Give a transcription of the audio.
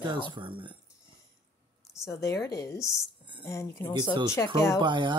Does ferment. So there it is. And you can also check out.